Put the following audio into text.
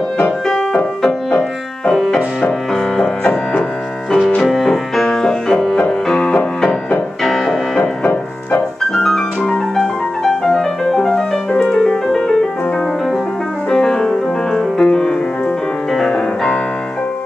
(no speech)